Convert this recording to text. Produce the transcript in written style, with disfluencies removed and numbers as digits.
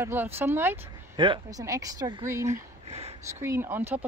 A lot of sunlight. Yeah. There's an extra green screen on top.